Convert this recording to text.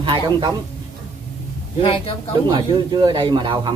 Hai cái ống cống. Hai cái ống cống. Đúng rồi, chứ ở đây mà đào hầm.